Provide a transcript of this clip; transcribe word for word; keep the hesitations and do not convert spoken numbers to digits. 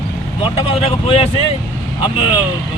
మొట్టమొదటగా పోయేసి అమ్మ-